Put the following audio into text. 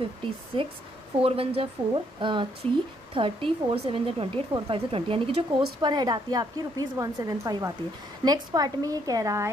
56, 4 1 जा 4, 3 30, 4 7 जा 28, 4 5 जा 20, यानी कि जो cost per head आती है आपकी ₹175 आती है। नेक्स्ट पार्ट में ये कह रहा है।